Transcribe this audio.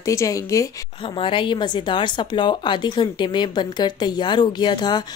जाएंगे। हमारा ये मज़ेदार सा पुलाव आधे घंटे में बनकर तैयार हो गया था।